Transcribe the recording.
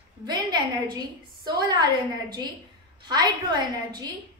Wind energy, solar energy, hydro energy.